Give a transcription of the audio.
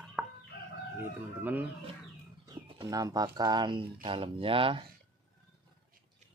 Ini teman-teman penampakan dalamnya.